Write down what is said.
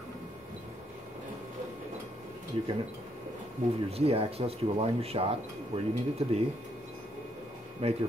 You can move your Z-axis to align your shot where you need it to be. Make your